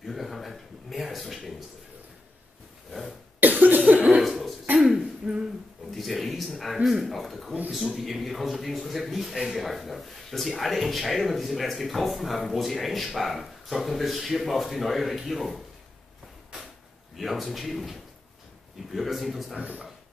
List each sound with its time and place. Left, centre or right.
0.0 s a sound: centre
2.9 s cough: centre
3.3 s cough: right
4.2 s cough: centre
5.2 s a sound: centre
5.9 s a man's voice: centre
17.2 s a man's voice: centre